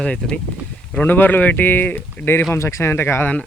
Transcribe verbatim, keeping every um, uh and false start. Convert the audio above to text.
అవుతుంది. రెండు బర్రెలు పెట్టి dairy farm success అంటే కాదన్న.